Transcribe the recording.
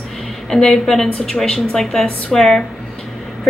And they've been in situations like this where, for